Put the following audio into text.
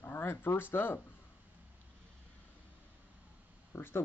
All right, first up,